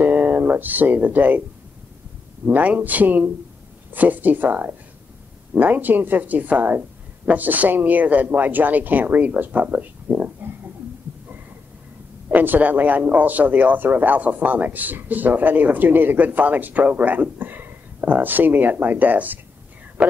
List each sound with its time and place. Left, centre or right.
0.0 s speech: right
2.4 s speech: right
12.3 s speech: right
20.0 s speech: centre